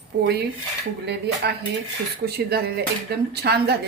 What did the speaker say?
पोळी फुगलेली आहे, खुसखुशीत झालेली, एकदम छान झाली.